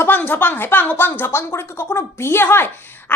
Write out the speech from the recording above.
ঝপাং ঝপাং হেপাং ওপাং ঝপাং করে কি কখনো বিয়ে হয়?